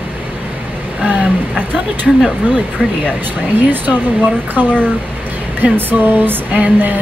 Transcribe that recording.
I thought it turned out really pretty, actually. I used all the watercolor pencils and then